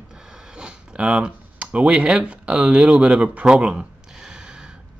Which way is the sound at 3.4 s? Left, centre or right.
Centre.